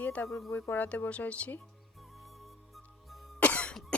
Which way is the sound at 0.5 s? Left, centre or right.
Left.